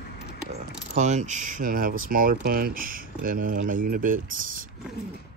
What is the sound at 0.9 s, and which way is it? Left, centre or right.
Speech, right.